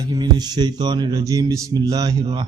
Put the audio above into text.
মিনাশ শাইতানির রাজিম। বিসমিল্লাহির।